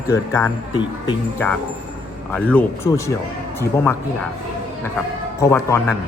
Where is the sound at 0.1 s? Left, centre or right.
Centre.